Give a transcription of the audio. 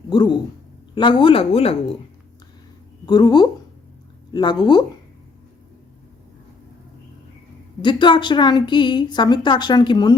గురువు, లఘువు లఘువు లఘువు, గురువు లఘువు. ద్విత్వాక్షరానికి సంయుక్తాక్షరానికి ముందు.